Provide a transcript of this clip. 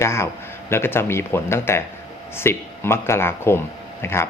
9 แล้วก็จะมีผลตั้งแต่ 10 มกราคมนะครับ